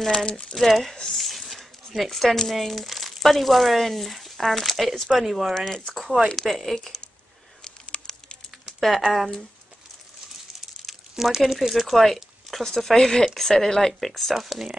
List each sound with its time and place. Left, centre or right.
0.1 s speech: left
0.6 s speech: centre
6.2 s speech: centre
7.9 s a sound: left
8.7 s a sound: centre
11.1 s speech: centre
14.3 s speech: centre